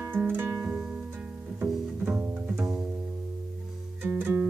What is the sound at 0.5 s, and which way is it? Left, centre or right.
Music, centre.